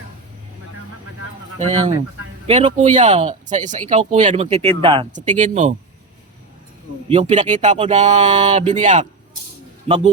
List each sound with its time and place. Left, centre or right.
1.5 s speech: right
7.1 s speech: right